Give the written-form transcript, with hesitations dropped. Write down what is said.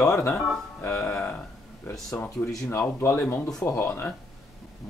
Né? Versão aqui original do Alemão do Forró, né?